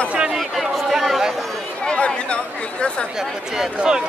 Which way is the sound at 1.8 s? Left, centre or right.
Left.